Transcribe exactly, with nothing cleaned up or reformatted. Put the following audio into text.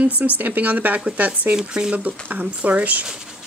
And some stamping on the back with that same Prima um, Flourish.